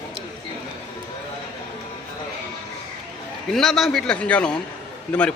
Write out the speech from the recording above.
என்ன தான் வீட்டில் செஞ்சாலும் இந்த மாதிரி.